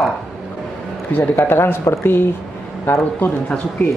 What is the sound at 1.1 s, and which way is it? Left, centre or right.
Speech, left.